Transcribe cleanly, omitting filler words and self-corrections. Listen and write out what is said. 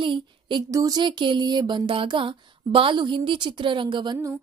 ಏಕ್ ದೂಜೆ K ಲಿಯೇ ಬಂದಾಗ ಬಾಲು ಹಿಂದಿ ಚಿತ್ರರಂಗವನ್ನು.